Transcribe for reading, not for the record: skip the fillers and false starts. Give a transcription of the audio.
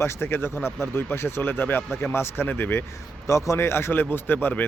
পাশ থেকে যখন আপনার দুই পাশে চলে যাবে, আপনাকে মাঝখানে দেবে, তখনই আসলে বুঝতে পারবেন।